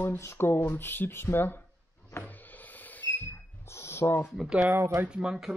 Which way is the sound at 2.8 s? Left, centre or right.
Left.